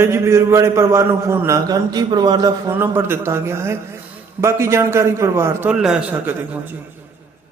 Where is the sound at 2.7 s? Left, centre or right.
Right.